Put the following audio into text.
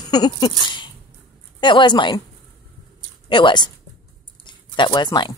It was mine. It was. That was mine.